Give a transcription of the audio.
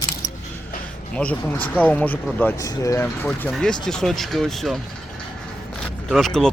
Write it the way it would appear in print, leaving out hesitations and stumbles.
Може, кому цікаво, може продати. Потім є тісочки ось, о. Трошки.